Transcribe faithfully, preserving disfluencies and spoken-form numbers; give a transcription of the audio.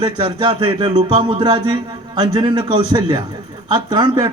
એટલે ચર્ચા થઈ એટલે લોપામુદ્રાજી, અંજની ને કૌશલ્યા, આ ત્રણ બેઠ.